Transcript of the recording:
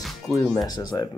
Glue messes I've